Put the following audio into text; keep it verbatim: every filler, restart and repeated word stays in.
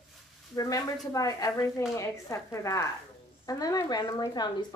Remember to buy everything except for that. And then I randomly found these.